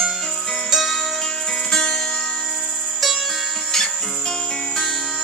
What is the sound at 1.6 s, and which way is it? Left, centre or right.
Music, centre.